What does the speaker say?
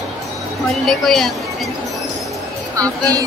Holiday को ही आएंगे। हाँ।